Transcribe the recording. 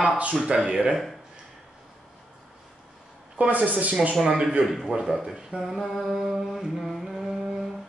Sul tagliere, come se stessimo suonando il violino, guardate.